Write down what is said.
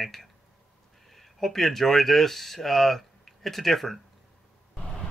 Hope you enjoy this. It's a different.